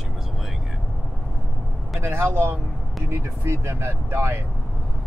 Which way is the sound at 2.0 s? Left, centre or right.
Right.